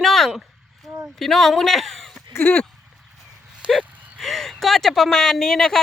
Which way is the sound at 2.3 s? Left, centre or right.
Left.